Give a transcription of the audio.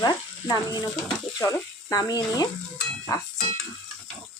এবার নামিয়ে নেবো। তো চলো নামিয়ে নিয়ে আসছি।